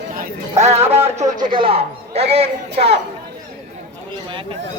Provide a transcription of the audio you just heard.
হ্যাঁ, আবার চলছে খেলা, এগেইন চাপ।